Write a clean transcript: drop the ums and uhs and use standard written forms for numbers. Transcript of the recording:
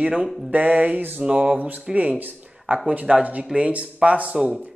10 novos clientes. A quantidade de clientes passou